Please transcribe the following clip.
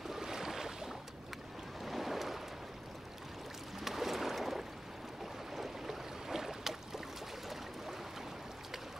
(no speech)